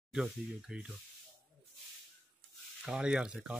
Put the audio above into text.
ગઈઢો થઈ ગયો, ગઈઢો. કાળિયાર છે.